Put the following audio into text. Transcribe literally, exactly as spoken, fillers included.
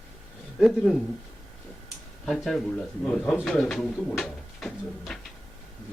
애들은 한자를 몰라서. 어, 다음 시간에 물어보면 또 몰라. 진짜로.